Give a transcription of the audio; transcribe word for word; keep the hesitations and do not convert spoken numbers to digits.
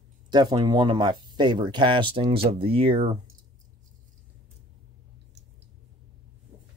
Definitely one of my favorite castings of the year.